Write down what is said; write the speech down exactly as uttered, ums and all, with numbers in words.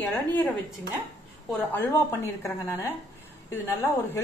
இளநீரை வச்சுங்க ஒரு அல்வா பண்ணியிருக்கிறேங்க நான். இது நல்லா ஒரு.